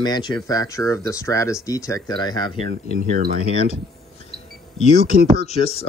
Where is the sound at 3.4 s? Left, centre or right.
Left.